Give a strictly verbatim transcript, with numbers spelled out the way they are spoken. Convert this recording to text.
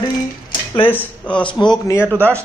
Place uh, smoke near to that.